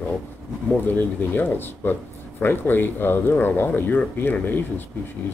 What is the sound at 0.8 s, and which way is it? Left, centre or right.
Speech, left.